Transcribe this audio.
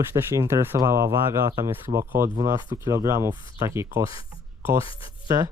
Też się interesowała waga, tam jest chyba około 12 kg w takiej kostce.